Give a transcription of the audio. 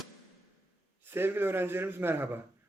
Sevgili öğrencilerimiz merhaba.